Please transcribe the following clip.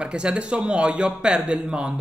Perché se adesso muoio perdo il mondo.